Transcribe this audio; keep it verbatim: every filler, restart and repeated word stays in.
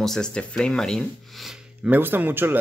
Este Flame Marine. Me gusta mucho la